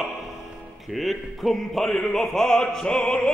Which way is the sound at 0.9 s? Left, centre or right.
Centre.